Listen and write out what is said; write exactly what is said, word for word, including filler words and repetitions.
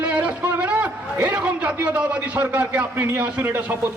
Arrest করবে না, এরকম জাতীয়তাবাদী সরকারকে আপনি নিয়ে আসুন, এটা শপথ।